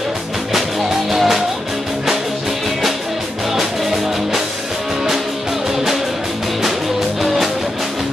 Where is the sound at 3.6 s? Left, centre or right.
Centre.